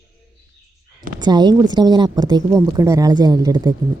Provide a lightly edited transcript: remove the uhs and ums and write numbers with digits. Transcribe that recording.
ചായയും കുടിച്ചിട്ടാകുമ്പോൾ ഞാൻ അപ്പുറത്തേക്ക് പോകുമ്പോൾ ഒരാൾ ജനലിന്റെ അടുത്തേക്കുന്നു.